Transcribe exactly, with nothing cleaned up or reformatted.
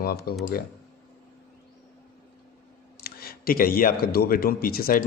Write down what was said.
आपका हो गया, ठीक है। ये आपका दो बेडरूम पीछे साइड।